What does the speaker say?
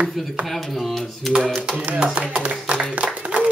For the Cavanaughs, who opened this up for us today.